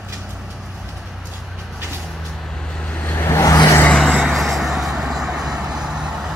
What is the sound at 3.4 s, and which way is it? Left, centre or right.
Vehicle, left.